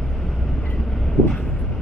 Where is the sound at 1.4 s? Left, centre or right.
Centre.